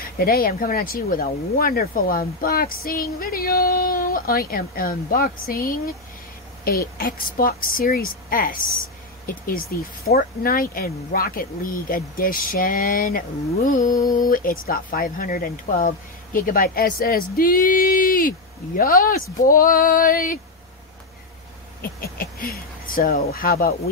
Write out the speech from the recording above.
Today I'm coming at you with a wonderful unboxing video. I am unboxing a Xbox Series S. It is the Fortnite and Rocket League edition. Ooh, it's got 512 gigabyte SSD. Yes, boy. So how about we